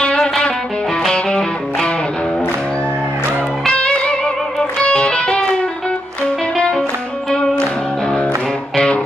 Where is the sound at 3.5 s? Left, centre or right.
Centre.